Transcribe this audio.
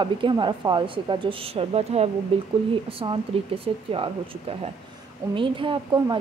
अभी के हमारा फालसे का जो शरबत है वो बिल्कुल ही आसान तरीके से तैयार हो चुका है। उम्मीद है आपको हमारी।